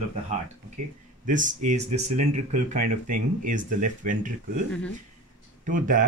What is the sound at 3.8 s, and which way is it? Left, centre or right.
Speech, right.